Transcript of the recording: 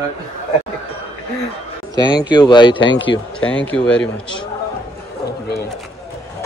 Thank you भाई, thank you, thank you very much. Thank you, brother.